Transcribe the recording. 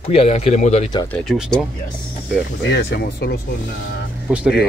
Qui hai anche le modalità te, giusto? Yes. Perfetto. Così siamo solo su posteriore.